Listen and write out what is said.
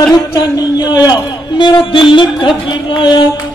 खर्चा नहीं आया, मेरा दिल घबराया।